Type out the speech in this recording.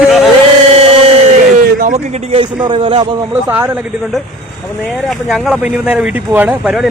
നമുക്ക് കിട്ടി ഗൈസ് എന്ന് പറയുന്ന പോലെ. അപ്പൊ നമ്മൾ സാധനമെല്ലാം കിട്ടിയിട്ടുണ്ട്. അപ്പൊ നേരെ അപ്പൊ ഞങ്ങളപ്പോ ഇനി നേരെ വീട്ടിൽ പോവാണ്. പരിപാടി.